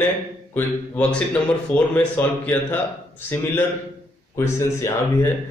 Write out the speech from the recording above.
कोई worksheet number 4 में solve किया था, सिमिलर क्वेश्चंस यहाँ भी है।